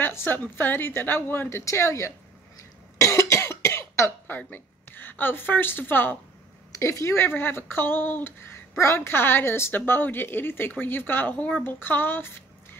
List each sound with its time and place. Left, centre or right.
0.0 s a woman's voice: left
3.0 s cough: left
4.4 s a woman's voice: left
6.7 s a woman's voice: left